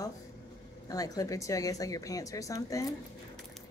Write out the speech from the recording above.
And like clip it to, I guess, like your pants or something.